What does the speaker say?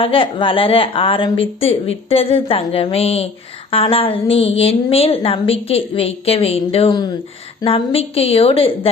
வளர ஆரம்பித்து விட்டது தங்கமே. ஆனால் நீ என்மேல் நம்பிக்கை வைக்க வேண்டும். நம்பிக்கையோடு.